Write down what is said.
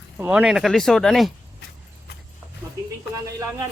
Mo na nakalisod ani. Matinding pangangailangan.